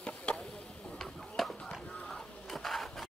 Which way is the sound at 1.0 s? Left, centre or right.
Centre.